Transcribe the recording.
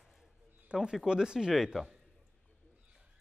Então ficou desse jeito, ó.